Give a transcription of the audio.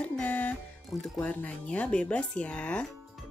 Warna. Untuk warnanya bebas ya.